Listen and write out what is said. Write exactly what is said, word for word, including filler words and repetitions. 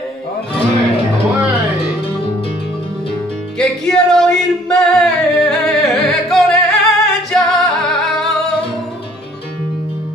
Que quiero irme con ella.